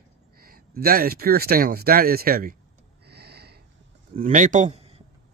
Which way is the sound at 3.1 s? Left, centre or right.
Right.